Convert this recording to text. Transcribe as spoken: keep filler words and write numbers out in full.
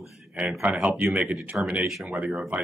and kind of help you make a determination whether you're a